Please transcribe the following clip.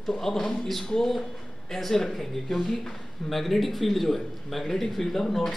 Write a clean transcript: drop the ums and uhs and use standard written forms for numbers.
तो अब हम इसको ऐसे रखेंगे क्योंकि मैग्नेटिक फील्ड जो है, मैग्नेटिक फील्ड अब नॉर्थ।